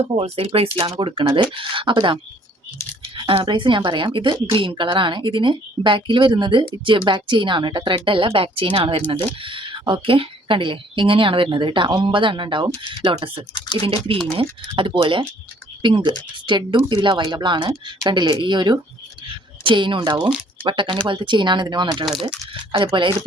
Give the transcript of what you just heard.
Wholesale പ്രൈസിലാണ് കൊടുക്കുന്നത്. അപ്പോൾ ഇതാ പ്രൈസ് ഞാൻ പറയാം. ഇത് ഗ്രീൻ കളറാണ്. ഇതിന് ബാക്കിൽ വരുന്നത് ബാക്ക് ചെയിൻ ആണ് കേട്ടോ. ത്രെഡ് അല്ല, ബാക്ക് ചെയിൻ ആണ് വരുന്നത്. ഓക്കെ, കണ്ടില്ലേ, ഇങ്ങനെയാണ് വരുന്നത് കേട്ടോ. 9 എണ്ണം ഉണ്ടാവും ലോട്ടസ്. ഇതിന്റെ ഗ്രീന്, അതുപോലെ പിങ്ക് സ്റ്റെഡും ഇതിൽ അവൈലബിൾ ആണ്. കണ്ടില്ലേ, ഈ ഒരു ചെയിനും ഉണ്ടാവും. വട്ടക്കണ്ണി പോലത്തെ ചെയിനാണ് ഇതിന് വന്നിട്ടുള്ളത്. അതേപോലെ ഇത്.